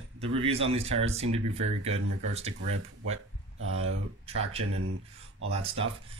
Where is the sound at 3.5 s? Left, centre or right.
Right.